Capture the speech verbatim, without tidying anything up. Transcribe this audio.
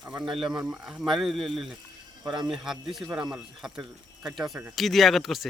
আমার নাইলে আমার মারি লিলে। পরে আমি হাত দিছি, পরে আমার হাতের কাটতে আছে। কি দিয়ে আঘাত করছে?